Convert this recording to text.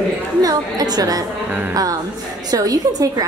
No, it shouldn't. So you can take her.